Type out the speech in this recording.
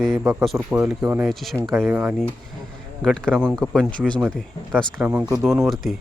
बकासूर पळेल किंवा नाही याची शंका आहे. आणि गट क्रमांक 25मध्ये तास क्रमांक 2वरती.